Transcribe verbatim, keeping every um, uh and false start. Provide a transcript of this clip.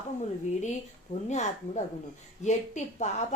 పాపములు వీడి పుణ్యాత్ముడు అగును. ఎట్టి పాప.